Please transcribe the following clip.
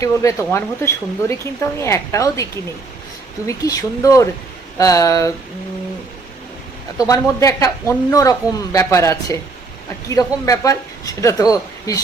বলবে তোমার মতো সুন্দরী কিন্তু আমি একটাও দেখিনি, তুমি কি সুন্দর, তোমার মধ্যে একটা অন্য রকম ব্যাপার আছে। আর কী রকম ব্যাপার সেটা তো।